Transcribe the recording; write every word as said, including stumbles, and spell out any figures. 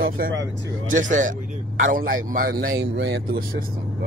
What I'm saying? Private too. I mean, Just that we do. I don't like my name ran through a system.